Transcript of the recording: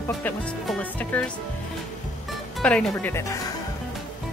Book that was full of stickers, but I never did it.